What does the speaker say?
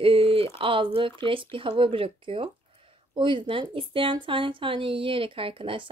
Ağzı fresh bir hava bırakıyor. O yüzden isteyen tane tane yiyerek arkadaşlar.